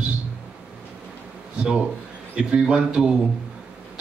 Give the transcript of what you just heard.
So, if we want to